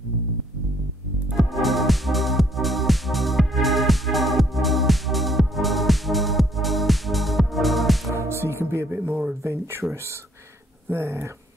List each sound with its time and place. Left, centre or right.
1.3 s music: centre
8.1 s music: right
9.4 s speech: right
10.9 s speech: right